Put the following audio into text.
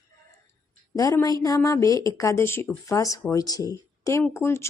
દર મહિનામાં બે એકાદશી ઉપવાસ હોય છે, તેમ કુલ.